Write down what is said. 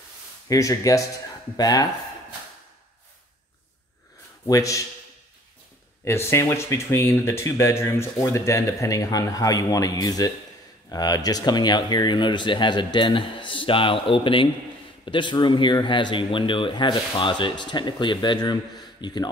Here's your guest bath, which is sandwiched between the two bedrooms or the den, depending on how you want to use it. Just coming out here, you'll notice it has a den style opening, but this room here has a window, it has a closet. It's technically a bedroom. You can